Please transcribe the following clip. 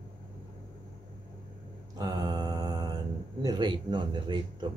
Ni-rape, no? Ni-rape to.